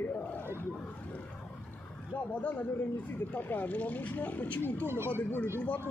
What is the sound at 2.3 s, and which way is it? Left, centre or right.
Speech, left.